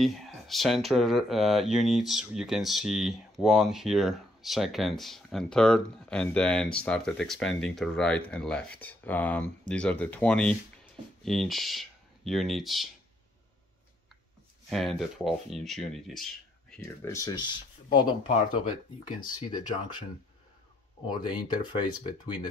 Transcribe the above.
Center units, you can see one here, second and third, and then started expanding to right and left. These are the 20-inch units and the 12-inch unit is here. This is the bottom part of it. You can see the junction or the interface between the